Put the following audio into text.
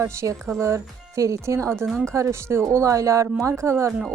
Karşıya kalır. Ferit'in adının karıştığı olaylar markalarını.